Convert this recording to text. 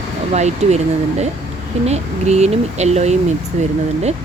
White വരുന്നതുണ്ട്. പിന്നെ ഗ്രീനും യെല്ലോയും മിക്സ് വരുന്നതുണ്ട്.